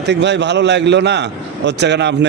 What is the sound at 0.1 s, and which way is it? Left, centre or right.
A man's voice, right.